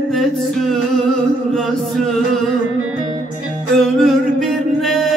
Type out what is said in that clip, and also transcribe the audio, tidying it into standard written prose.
Cennet sırası, ömür bir.